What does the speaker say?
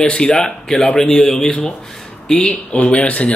Universidad, que lo he aprendido yo mismo, y os voy a enseñar.